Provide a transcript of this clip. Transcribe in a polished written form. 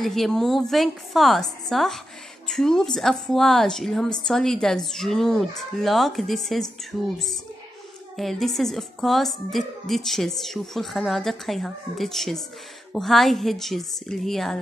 اللي هي moving fast، صح؟ Troops أفواج اللي هم soldiers جنود. Look, this is troops. This is of course ditches. شوفوا الخنادق هيها ditches، وهاي hedges اللي هي.